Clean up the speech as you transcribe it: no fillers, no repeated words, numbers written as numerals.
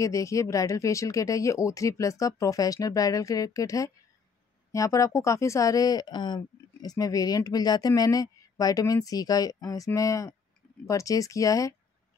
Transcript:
ये देखिए bridal facial kit है, ये O3+ का professional bridal kit है। यहाँ पर आपको काफ़ी सारे इसमें वेरिएंट मिल जाते हैं। मैंने विटामिन सी का इसमें परचेज़ किया है।